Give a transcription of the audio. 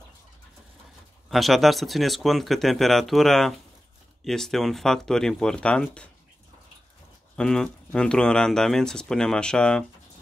Așadar, să țineți cont că temperatura este un factor important într-un randament, să spunem așa,